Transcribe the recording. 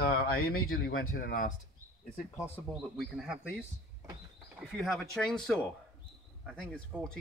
So I immediately went in and asked, is it possible that we can have these? If you have a chainsaw, I think it's 14.